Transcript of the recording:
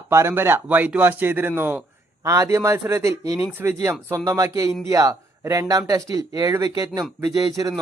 പരമ്പര white wash ചെയ്തിരുന്നു. ആദ്യ മത്സരത്തിൽ ഇന്നിംഗ്സ് വിജയം സ്വന്തമാക്കിയ ഇന്ത്യ രണ്ടാം ടെസ്റ്റിൽ 7 വിക്കറ്റിനും വിജയിച്ചിരുന്നു.